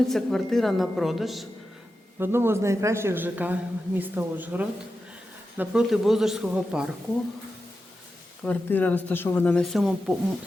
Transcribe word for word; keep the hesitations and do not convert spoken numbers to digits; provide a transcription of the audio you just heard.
Ця квартира на продаж в одному з найкращих Ж К міста Ужгород, напроти Боздоського парку. Квартира розташована на сьомому.